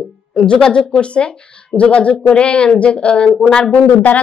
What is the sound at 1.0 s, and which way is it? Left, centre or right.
A woman's voice, left.